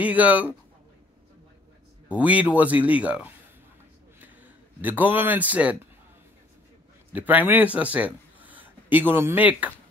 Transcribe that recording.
Illegal. Weed was illegal. The government said, the Prime Minister said, he gonna make